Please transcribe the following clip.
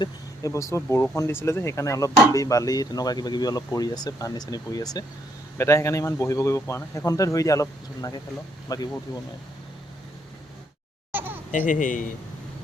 এই বস্তুত বৰষুণ দিছিলে যে, সেইকাৰণে অলপ ধূলি বালি তেনেকুৱা কিবা কিবি অলপ পৰি আছে, পানী চানী পৰি আছে। বেটাই সেইকাৰণে ইমান বহিব কৰিব পৰা নাই। সেইখনতে ধৰি দিয়া, অলপ ঝুলনাকে খেলক, বাকীবোৰ উঠিব নোৱাৰে। সেই।